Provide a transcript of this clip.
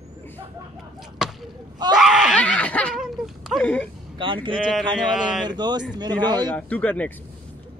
कान के नीचे खाने वाले हैं मेरे दोस्त, मेरे भाई। तू कर नेक्स्ट।